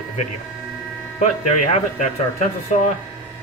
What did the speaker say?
Video. But there you have it. That's our Tensaw.